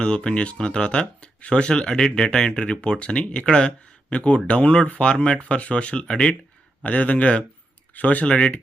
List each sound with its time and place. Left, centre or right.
0.0 s speech: centre